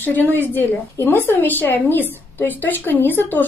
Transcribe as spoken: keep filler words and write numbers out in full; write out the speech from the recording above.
Ширину изделия. И мы совмещаем низ, то есть точка низа тоже.